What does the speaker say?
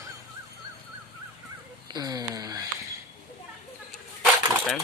Lapen.